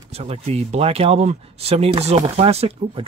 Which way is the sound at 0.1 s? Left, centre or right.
Right.